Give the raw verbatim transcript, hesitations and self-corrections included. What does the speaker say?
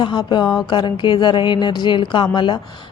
चहा प्यावा, कारण की जरा एनर्जी येईल कामाला.